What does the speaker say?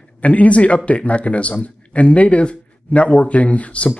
an easy update mechanism, and native networking support.